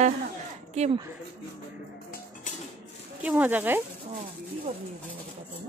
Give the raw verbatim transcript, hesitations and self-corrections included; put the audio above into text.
के के मजाको है। के गर्ने?